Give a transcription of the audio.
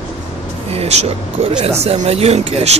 És akkor ezzel megyünk, és